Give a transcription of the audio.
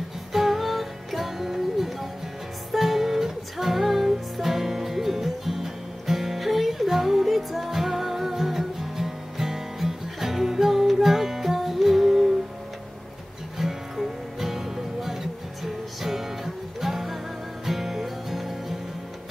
ฟ้ากำหนดเส้นทางเส้นหนึ่ง ให้เราได้เจอ ให้เรารักกัน คงมีบางวันที่ฉันอาจละเลย